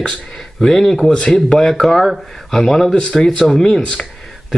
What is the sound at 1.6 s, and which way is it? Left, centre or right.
A man's voice, centre.